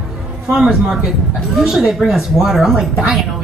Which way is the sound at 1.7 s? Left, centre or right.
Centre.